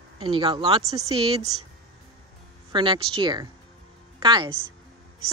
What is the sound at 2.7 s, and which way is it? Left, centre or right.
Speech, centre.